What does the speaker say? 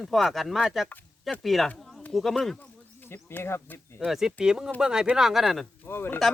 พ่อกันมาจักปีล่ะกูกับมึง 10 ปีครับ10 ปี เออ10 ปีมึงก็เบิ่งให้พี่น้องกันน่ะ โอ้ มึงตาม